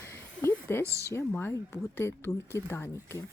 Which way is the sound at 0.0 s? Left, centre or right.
Left.